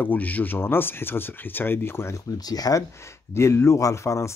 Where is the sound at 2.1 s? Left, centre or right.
Left.